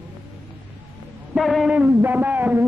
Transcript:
صار لي زمان.